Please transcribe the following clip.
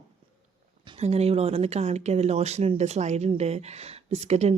അങ്ങനെ ഇവിടെ ഓരോന്ന് കാണിക്കാണ്. ലോഷനുണ്ട്, സ്ലൈഡുണ്ട്, ബിസ്ക്കറ്റ് ഉണ്ട്.